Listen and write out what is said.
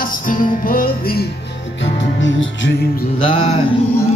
I still believe in keeping these dreams alive.